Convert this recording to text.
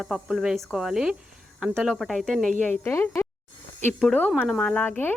పప్పులు వేసుకోవాలి. అంతలోపటైతే నెయ్యి అయితే ఇప్పుడు మనం అలాగే.